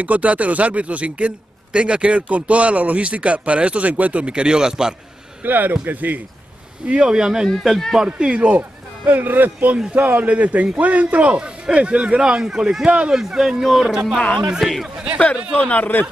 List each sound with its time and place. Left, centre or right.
0.0 s a man's voice: right; by 4.9 s centre
5.4 s speech: right
7.1 s speech: centre
7.4 s speech: centre
8.0 s speech: right
8.4 s speech: right
10.2 s a man's voice: right
12.2 s speech: centre
13.1 s speech: centre
13.6 s speech: centre
15.5 s speech: left